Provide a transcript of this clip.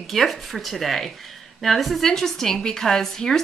Gift for today. Now this is interesting because here's